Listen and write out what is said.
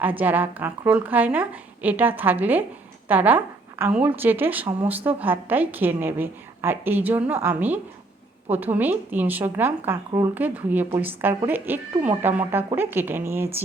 আর যারা কাঁকরোল খায় না, এটা থাকলে তারা আঙুল চেটে সমস্ত ভাতটাই খেয়ে নেবে। আর এই জন্য আমি প্রথমেই 300 গ্রাম কাঁকরোলকে ধুয়ে পরিষ্কার করে একটু মোটা মোটা করে কেটে নিয়েছি।